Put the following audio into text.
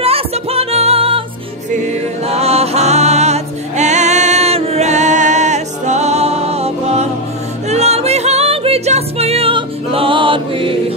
Rest upon us. Fill our hearts and rest upon. Lord, we hungry just for you. Lord, we